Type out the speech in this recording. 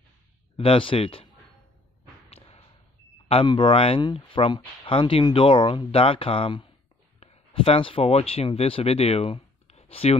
That's it. I'm Brian from huntingdor.com. Thanks for watching this video. See you.